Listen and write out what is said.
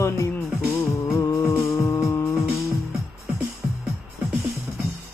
నింపు.